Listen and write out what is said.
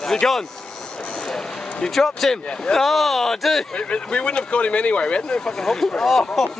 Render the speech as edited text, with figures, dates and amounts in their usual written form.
Is he gone? You dropped him? Yeah. Oh, dude. We wouldn't have caught him anyway. We had no fucking hooks for him. Oh.